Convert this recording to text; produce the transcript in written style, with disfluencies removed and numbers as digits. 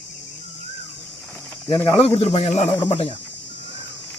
எனக்கு அளவு கொடுத்துருப்பாங்க எல்லாம், நான் விட மாட்டேங்க.